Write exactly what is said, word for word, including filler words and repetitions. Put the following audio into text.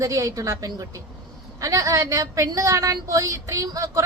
സുന്ദരിയായിട്ടുള്ള ആ പെൺകുട്ടി. അല്ല, പെണ്ണ് കാണാൻ പോയി ഇത്രയും.